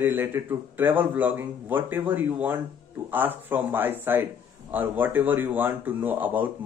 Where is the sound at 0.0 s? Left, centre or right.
Right.